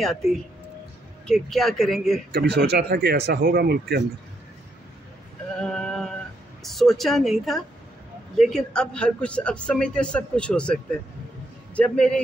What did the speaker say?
आती कि क्या करेंगे। कभी सोचा था कि ऐसा होगा मुल्क के अंदर? सोचा नहीं था, लेकिन अब हर कुछ, अब समझते सब कुछ हो सकता है। जब मेरे।